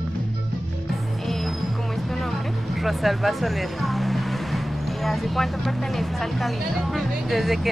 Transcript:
¿Cómo es tu nombre? Rosalba Soler. ¿Hace cuánto perteneces al Cabildo? Desde que